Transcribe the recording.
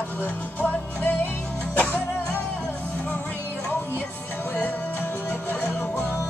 Will one day set us free. Oh, yes, it will. It will one.